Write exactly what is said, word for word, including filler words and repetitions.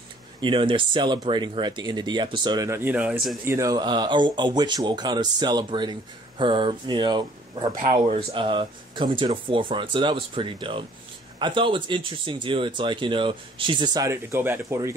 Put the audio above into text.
You know, and they're celebrating her at the end of the episode, and, you know, it's a, you know, uh, a, a ritual kind of celebrating her, you know, her powers uh, coming to the forefront. So that was pretty dope. I thought what's interesting too, it's like, you know, she's decided to go back to Puerto Rico.